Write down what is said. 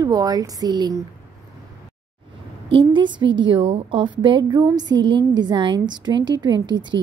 Vault ceiling. In this video of Bedroom Ceiling Designs 2023,